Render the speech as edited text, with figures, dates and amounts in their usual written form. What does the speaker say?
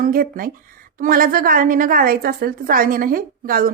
घेत नाही. तुम्हाला जर गाळणीनं गाळायचं असेल तर चाळणीनं हे गाळून.